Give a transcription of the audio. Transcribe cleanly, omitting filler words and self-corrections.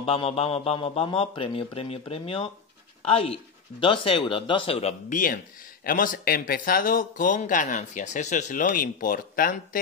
Vamos, vamos, vamos, vamos. Premio, premio, premio. ¡Ay! 2 euros, 2 euros. Bien. Hemos empezado con ganancias. Eso es lo importante.